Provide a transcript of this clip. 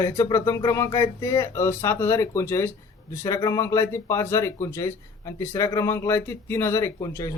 ह्याचं प्रथम क्रमांक आहे ते 7039, दुसऱ्या क्रमांकाला आहे ते 5039 आणि तिसऱ्या क्रमांकाला आहे ते 3039.